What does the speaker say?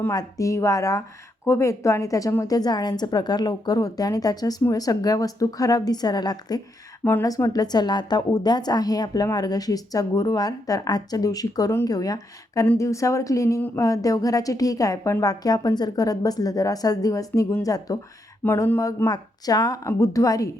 माती, वारा खूप येतो आणि त्याच्यामुळे ते जाळ्यांचा प्रकार लवकर होते आणि त्याच्याचमुळे सगळ्या वस्तू खराब दिसायला लागते. म्हणूनच म्हटलं चला आता उद्याच आहे आपला मार्गशीर्षचा गुरुवार, तर आजच्या दिवशी करून घेऊया. कारण दिवसावर क्लिनिंग देवघराची ठीक आहे, पण बाकी आपण जर करत बसलं तर असाच दिवस निघून जातो. म्हणून मग मागच्या बुधवारी.